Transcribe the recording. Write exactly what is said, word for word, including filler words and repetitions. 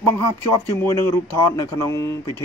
បង្ហោះភ្ជាប់ជាមួយនឹងរូបថតនៅក្នុងពិធី។